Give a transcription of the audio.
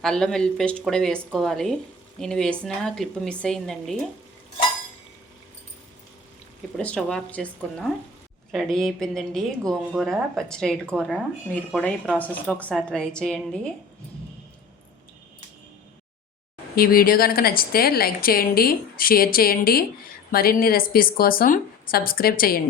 అల్లం వెల్లుల్లి పేస్ట్ కూడా వేసుకోవాలి. నేను వేసిన క్లిప్ మిస్ అయ్యిందండి. ఇప్పుడు స్టవ్ ఆఫ్ చేసుకుందాం. రెడీ అయిపోయిందండి గోంగూర పచ్చిరొయ్యల కూర. మీరు కూడా ఈ ప్రాసెస్లో ఒకసారి ట్రై చేయండి. ఈ వీడియో కనుక నచ్చితే లైక్ చేయండి, షేర్ చేయండి. మరిన్ని రెసిపీస్ కోసం సబ్స్క్రైబ్ చేయండి.